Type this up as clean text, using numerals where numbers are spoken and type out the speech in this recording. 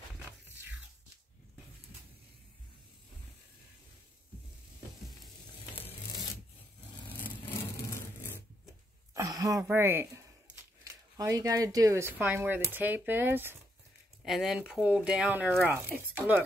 All right. All you got to do is find where the tape is and then pull down or up. Look.